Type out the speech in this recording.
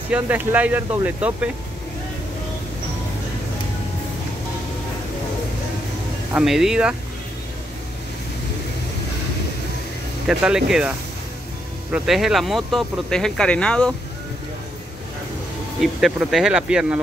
De slider doble tope a medida. ¿Qué tal le queda? Protege la moto, protege el carenado y te protege la pierna.